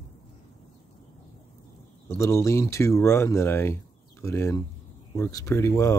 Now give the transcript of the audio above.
The little lean-to run that I put in works pretty well.